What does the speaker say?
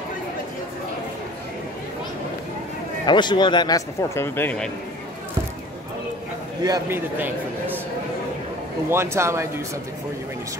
I wish you wore that mask before COVID, but anyway. You have me to thank for this. The one time I do something for you and you